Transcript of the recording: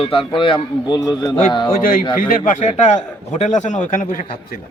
তারপরে বললো যে না, ওই যে ফিল্ডের পাশে একটা হোটেল আছে না, ওইখানে বসে খাচ্ছিলাম।